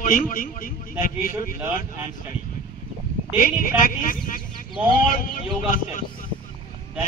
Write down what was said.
Thing that we should learn and study. Daily practice small yoga steps. That